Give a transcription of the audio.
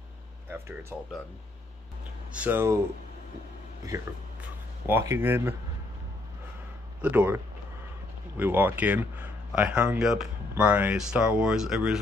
after it's all done. So, here, walking in the door, we walk in. I hung up my Star Wars original.